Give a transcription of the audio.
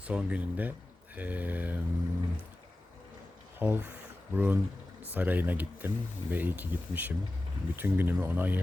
Son gününde Hofbrunn Sarayı'na gittim ve iyi ki gitmişim. Bütün günümü ona ayırdım.